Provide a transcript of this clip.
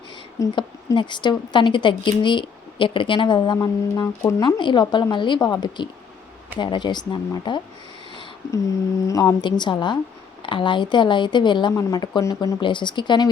ఇంకా నెక్స్ట్ తనకి తగ్గింది, ఎక్కడికైనా వెళ్దాం అనుకున్నాం. ఈ లోపల మళ్ళీ బాబుకి తేడా చేసింది అనమాట, వామిటింగ్స్. అలా అలా అయితే వెళ్ళామన్నమాట కొన్ని కొన్ని ప్లేసెస్కి. కానీ.